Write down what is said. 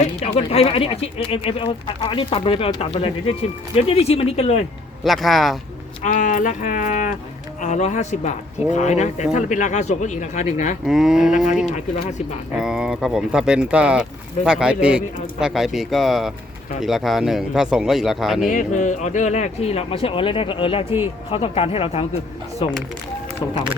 เอากรรไกรมาอันนี้อาชีเอเอาอันนี้ตัดมาเลยไปเอาตัดมาเลยเดี๋ยวจะชิมเดี๋ยวจะได้ชิมอันนี้กันเลย ราคา ราคา150 บาทที่ขายนะ แต่ถ้าเป็นราคาส่งก็อีกราคาหนึ่งนะ อืม ราคาที่ขายคือ150 บาทนะ อ๋อครับผมถ้าขายปลีกก็ ครับ อีกราคาหนึ่ง ถ้าส่งก็อีกราคาหนึ่ง อันนี้คือออเดอร์แรกที่เราไม่ใช่ออเดอร์แรกก็เออแรกที่เขาต้องการให้เราทำคือส่งต่างประเทศ